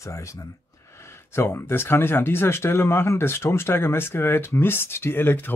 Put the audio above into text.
Zeichnen. So, das kann ich an dieser Stelle machen. Das Stromstärkemessgerät misst die